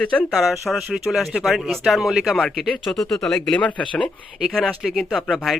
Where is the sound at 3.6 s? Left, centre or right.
Left.